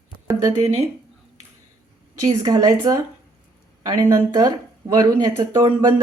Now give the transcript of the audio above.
पद्धतीने चीज घालायचं आणि नंतर वरून ह्याचं तोंड बंद.